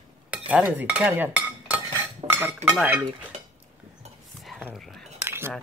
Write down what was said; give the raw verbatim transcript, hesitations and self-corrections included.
هاري نزيد كاري هاري. تبارك الله عليك. الصحة والراحة.